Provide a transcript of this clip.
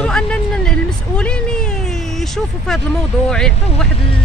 ان المسؤولين يشوفوا في هذا الموضوع، يعطوه واحد.